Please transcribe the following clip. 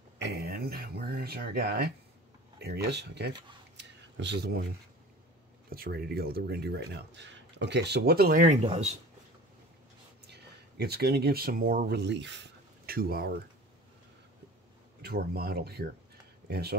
And where's our guy? Here he is. Okay. This is the one that's ready to go that we're going to do right now. Okay, so what the layering does, it's going to give some more relief to our model here. And so